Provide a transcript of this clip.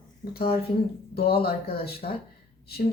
Bu tarifim doğal arkadaşlar. Şimdi